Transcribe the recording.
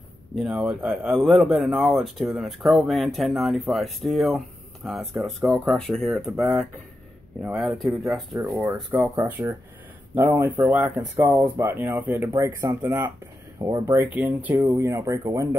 You know, a little bit of knowledge to them. It's Crovan 1095 steel. It's got a skull crusher here at the back. You know, attitude adjuster or skull crusher. Not only for whacking skulls, but, you know, if you had to break something up or break into, you know, break a window.